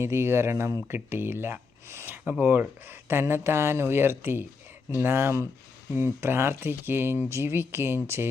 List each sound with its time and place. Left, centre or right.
0.0 s speech: right